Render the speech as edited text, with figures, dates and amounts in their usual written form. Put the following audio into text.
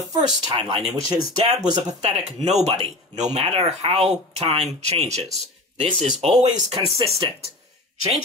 The first timeline in which his dad was a pathetic nobody, no matter how time changes. This is always consistent. Change.